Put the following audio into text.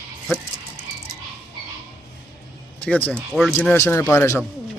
ঠিক আছে, ওল্ড জেনারেশনের পায়রা সব।